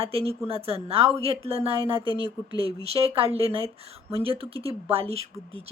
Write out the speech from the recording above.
त्यांनी कुणाचं नाव घेतलं नाही ना त्यांनी कुठले विषय काढले नाहीत. म्हणजे तू किती बालिश बुद्धीची.